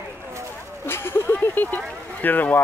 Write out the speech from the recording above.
He doesn't want.